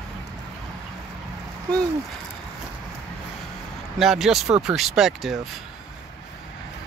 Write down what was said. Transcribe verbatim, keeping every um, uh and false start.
Woo. Now, just for perspective,